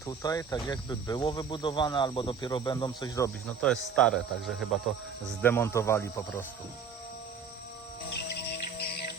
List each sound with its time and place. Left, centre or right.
0.0 s cricket: centre
3.9 s speech: centre
5.4 s cricket: centre
8.3 s music: left